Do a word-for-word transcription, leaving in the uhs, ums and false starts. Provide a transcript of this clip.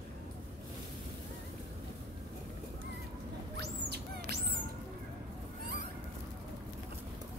(no speech)